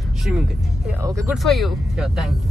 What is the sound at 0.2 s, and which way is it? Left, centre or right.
Speech, centre.